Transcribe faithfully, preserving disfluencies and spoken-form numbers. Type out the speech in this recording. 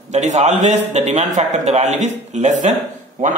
That is always the demand factor, the value is less than one.